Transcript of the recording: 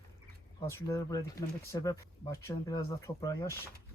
Fasulyeleri buraya dikmemdeki sebep bahçenin biraz da toprağı yaş.